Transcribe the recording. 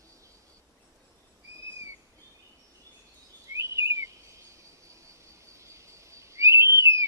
(no speech)